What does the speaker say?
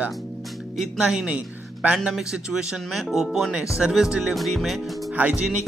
इतना ही नहीं, pandemic situation में ओप्पो ने सर्विस डिलीवरी में हाइजीनिक।